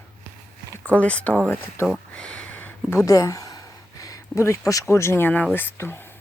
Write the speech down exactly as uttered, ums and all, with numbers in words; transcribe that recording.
І коли ставити, то буде, будуть пошкодження на листу.